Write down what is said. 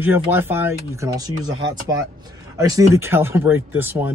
If you have Wi-Fi, you can also use a hotspot. I just need to calibrate this one.